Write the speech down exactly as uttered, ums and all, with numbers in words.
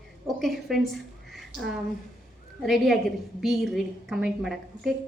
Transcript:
Okay friends, ready ಆಗಿರಿ, be ready comment ಮಾಡೋಕೆ. Okay.